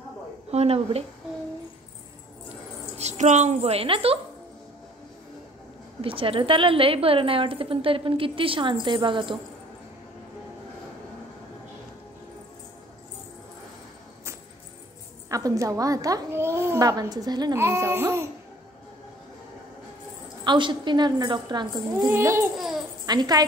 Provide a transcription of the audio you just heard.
हो ना बबडे, strong boy ना तू. बिचारा त्याला लय बरं नाही वाटत, पण तरी पण किती शांत आहे बघा तो. आपण जाऊ आता, बाबांचं झालं ना मग जाऊ. हा, औषध पिणार ना डॉक्टर अंकलने दिलं. आणि काय?